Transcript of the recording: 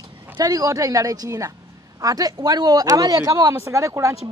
Teri hoteri ndala ekiina. Ate waliwo abali ekabowa musigale ku lunch.